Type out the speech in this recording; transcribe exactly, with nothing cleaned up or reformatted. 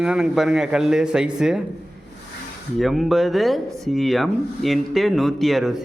எனக்கு பாருங்கள், கல் சைஸு எண்பது சிஎம் இன்ட்டு நூற்றி அறுபது.